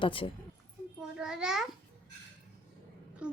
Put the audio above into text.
আছে। বড়রা।